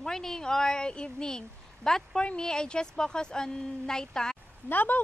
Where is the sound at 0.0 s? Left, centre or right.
Centre.